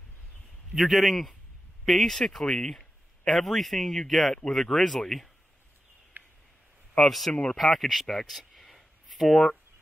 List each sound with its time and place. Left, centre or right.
0.7 s speech: centre
6.2 s a sound: right
7.0 s speech: centre